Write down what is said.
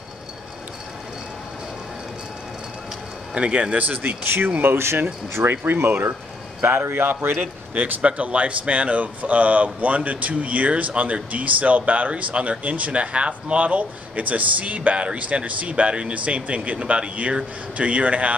And again, this is the QMotion drapery motor, battery operated. They expect a lifespan of 1 to 2 years on their D-cell batteries. On their 1.5-inch model, it's a C battery, standard C battery, and the same thing, getting about a year to a year and a half.